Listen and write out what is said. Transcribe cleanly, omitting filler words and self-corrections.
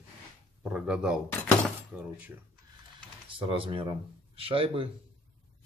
Прогадал, короче, с размером шайбы.